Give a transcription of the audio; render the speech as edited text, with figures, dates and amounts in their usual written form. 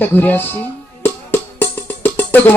ঘুরে আসি। ওগো।